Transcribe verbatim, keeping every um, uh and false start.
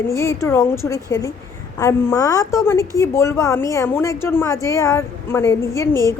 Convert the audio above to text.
নিজেই একটু রং ছুড়ে খেলি। আর মা তো মানে কি বলবো, আমি এমন একজন মা যে আর মানে নিজের মেয়েকে।